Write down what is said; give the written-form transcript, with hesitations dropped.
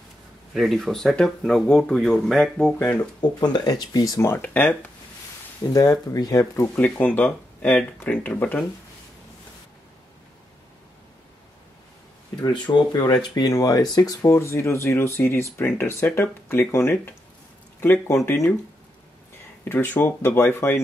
Ready for setup. Now go to your MacBook and open the HP Smart app. In the app we have to click on the Add Printer button. It will show up your HP Envy 6400 series printer setup. Click on it. Click continue. It will show up the Wi-Fi.